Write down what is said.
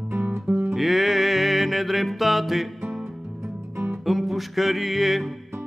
E nedreptate în pușcărie.